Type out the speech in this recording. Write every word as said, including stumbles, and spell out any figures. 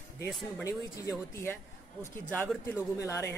देश में बनी हुई चीज़ें होती है, उसकी जागृति लोगों में ला रहे हैं।